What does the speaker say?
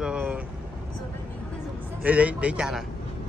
Đi đi đi cha nè.